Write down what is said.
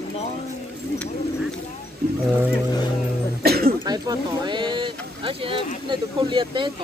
Pais puag tom, nej tus khauj lias teb.